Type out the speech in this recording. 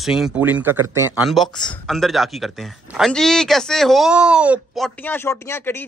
Swimming pool इनका करते हैं अनबॉक्स, अंदर जाके करते हैं। हाँ जी कैसे हो? पोटियां शोटियां करी।